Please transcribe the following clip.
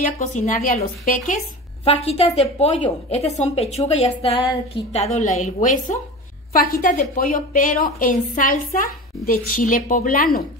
Voy a cocinarle a los peques fajitas de pollo. Estas son pechuga, ya está quitado el hueso. Fajitas de pollo, pero en salsa de chile poblano.